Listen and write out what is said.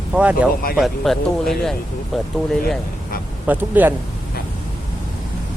เพราะว่าเดี๋ยวเปิดตู้เรื่อยๆ เปิดตู้เรื่อย ครับ ๆ เปิดทุกเดือน ครับ